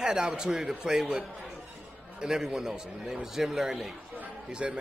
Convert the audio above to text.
I had the opportunity to play with, and everyone knows him. His name is Jim Larrañaga. He said,